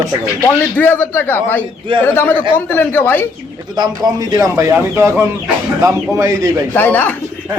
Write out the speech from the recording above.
টাকা ভাই। অনলি 2000 টাকা ভাই। Only 2000 এটা দামে তো কম দিলেন কে ভাই? একটু দাম কমই দিলাম ভাই, আমি তো এখন দাম কমাই দিই ভাই। তাই না?